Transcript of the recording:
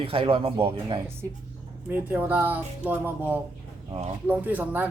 มีใครลอยมาบอกยังไง มีเทวดาลอยมาบอก อ๋อ ลงที่สำนัก